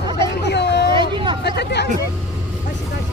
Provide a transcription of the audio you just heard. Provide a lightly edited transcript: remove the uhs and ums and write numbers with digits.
Thank you.